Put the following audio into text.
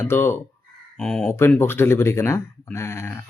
ᱫᱚ open box delivery ᱠᱟᱱᱟ, ᱢᱟᱱᱮ᱾